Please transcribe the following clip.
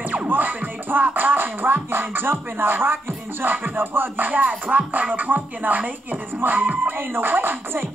And bumping, they pop, locking, rocking and jumping. I rock it and jumping. A buggy eye, drop color pumpkin. I'm making this money. Ain't no way you take.